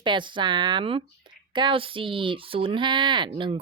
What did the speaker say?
83 94 05 1